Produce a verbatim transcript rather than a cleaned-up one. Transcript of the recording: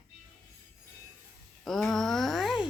เอ้ย